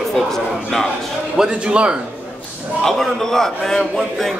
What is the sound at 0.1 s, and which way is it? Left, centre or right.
Speech, centre.